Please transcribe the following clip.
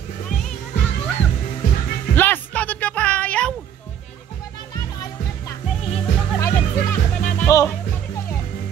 Last na doon ka pa, ayaw! Oh.